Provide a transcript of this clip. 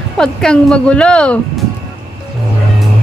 Huwag kang magulo.